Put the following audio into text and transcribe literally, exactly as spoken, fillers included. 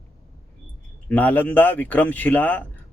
Nalanda, Vikramshila.